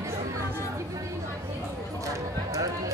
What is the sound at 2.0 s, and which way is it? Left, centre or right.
Speech, right.